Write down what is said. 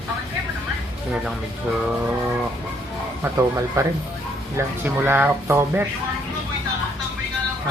Kaya lang medyo matumal pa rin. Ilang simula October.